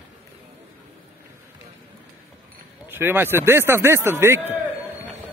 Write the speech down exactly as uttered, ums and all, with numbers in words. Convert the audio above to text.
Trzymaj się, dystans, dystans, Wiktor.